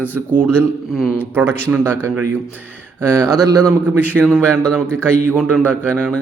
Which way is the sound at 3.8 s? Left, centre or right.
Right.